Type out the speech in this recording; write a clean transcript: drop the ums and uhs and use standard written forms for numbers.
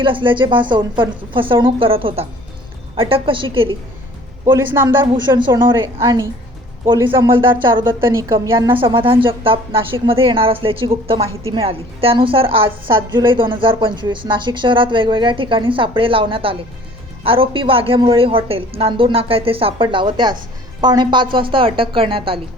असल्याचे भासवून फसवणूक करत होता. अटक कशी केली? पोलीस नामदार भूषण सोनवणे आणि पोलीस अंमलदार चारुदत्त निकम यांना समाधान जगताप नाशिकमध्ये येणार असल्याची गुप्त माहिती मिळाली. त्यानुसार आज 7 जुलै 2025 नाशिक शहरात वेगवेगळ्या ठिकाणी सापळे लावण्यात आले. आरोपी वाघ्या मुरळी हॉटेल, नांदूर नाका येथे सापडला व त्यास 4:45 वाजता अटक करण्यात आली.